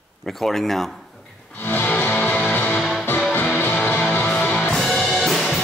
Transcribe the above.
Recording now. Okay.